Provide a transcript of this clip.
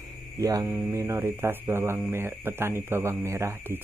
Yang minoritas petani bawang merah di.